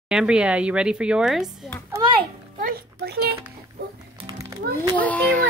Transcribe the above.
Ambria, you ready for yours? Yeah. Oh, wait. Yeah.